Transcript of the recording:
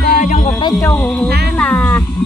Zoo nkaus peb rau huv huv xwb na.